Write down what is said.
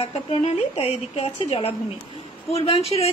একটা প্রণালী, তাই এদিকে আছে জলাভূমি। পূর্বাংশে রয়েছে।